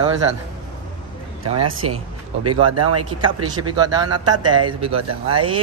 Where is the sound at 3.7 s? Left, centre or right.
Centre.